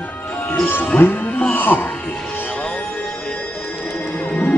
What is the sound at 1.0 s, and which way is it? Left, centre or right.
Speech, left.